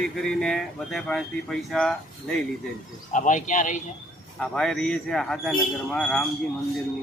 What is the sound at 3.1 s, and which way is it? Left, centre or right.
Speech, left.